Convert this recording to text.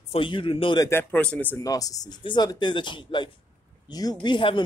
for you to know that that person is a narcissist. These are the things that we haven't.